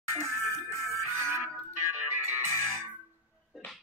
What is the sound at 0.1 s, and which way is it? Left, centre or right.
Music, left.